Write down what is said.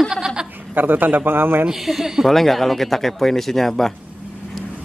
Kartu tanda pengamen. Boleh nggak kalau kita kepoin isinya apa?